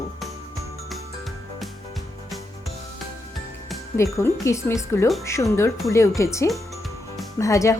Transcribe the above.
দেখুন কিশমিশগুলো সুন্দর ফুলে উঠেছে, ভাজা।